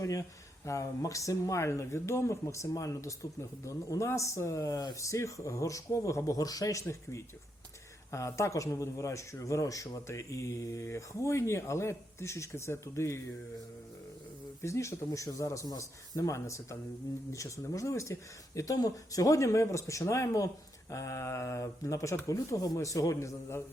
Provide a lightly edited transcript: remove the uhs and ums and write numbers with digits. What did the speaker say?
Максимально відомих, максимально доступних у нас всіх горшкових або горшечних квітів. Також ми будемо вирощувати і хвойні, але трішечки це туди пізніше, тому що зараз у нас немає на це там ні часу, ні можливості. І тому сьогодні ми розпочинаємо на початку лютого. Ми сьогодні.